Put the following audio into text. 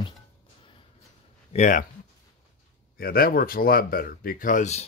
Yeah, that works a lot better because